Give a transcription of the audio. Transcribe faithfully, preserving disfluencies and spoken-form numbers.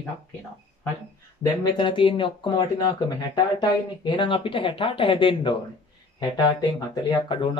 එනවා. හරි. දැන් මෙතන තියෙන්නේ ඔක්කොම වටිනාකම හැට අටයිනේ. එහෙනම් අපිට හැට අට හැදෙන්න ඕනේ. හැට අටෙන් හතළිහක් අඩු වුණාම.